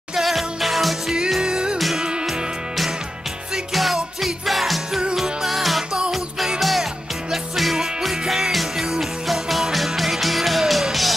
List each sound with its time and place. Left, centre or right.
0.1 s music: centre
1.4 s music: centre
3.5 s music: centre